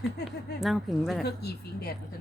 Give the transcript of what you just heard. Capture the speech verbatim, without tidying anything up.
นั่งผิงไปแหละ เครื่องกีฟิงแดดอยู่